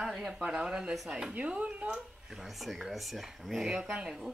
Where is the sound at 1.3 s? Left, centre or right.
Right.